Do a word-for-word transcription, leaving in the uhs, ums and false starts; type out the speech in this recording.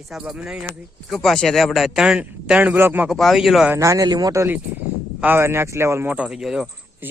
સાબા બનાવી નાખી. કપાસ છે તે આપણે ત્રણ ત્રણ બ્લોકમાં કપા આવી ગયેલો, નાનેલી મોટોલી આવે, નેક્સ્ટ લેવલ મોટો થઈ ગયો જો.